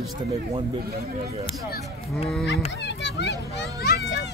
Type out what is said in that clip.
To make one big memory, I guess.